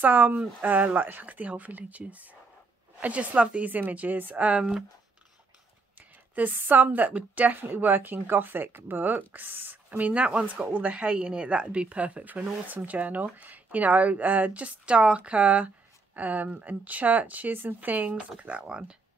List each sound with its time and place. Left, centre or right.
0.0 s speech: right
4.5 s speech: right
5.9 s a woman's voice: right
7.5 s speech: right
9.9 s speech: right
18.4 s speech: right